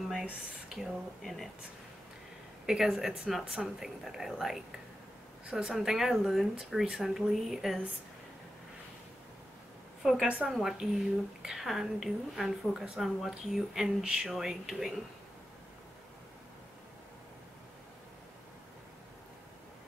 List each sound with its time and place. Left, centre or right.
0.7 s speech: centre
2.6 s speech: centre
10.2 s speech: centre
10.5 s speech: centre